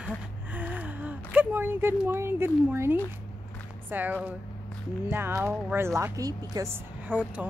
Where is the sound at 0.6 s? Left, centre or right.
Centre.